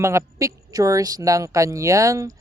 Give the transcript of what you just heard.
Mga pictures ng kanyang